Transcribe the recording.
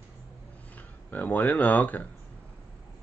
Não é mole não, cara.